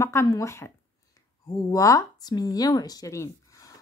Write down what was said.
مقام موحد هو 28.